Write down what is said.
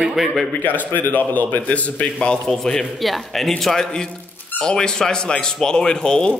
Wait, wait, wait, we got to split it up a little bit. This is a big mouthful for him. And he always tries to swallow it whole.